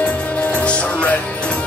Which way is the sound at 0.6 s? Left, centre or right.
Left.